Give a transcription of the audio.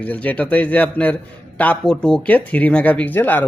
যেটাতে যে আপনার টাপো 2K 3 megapixel আর।